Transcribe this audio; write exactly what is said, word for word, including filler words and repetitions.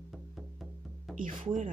Y fuera.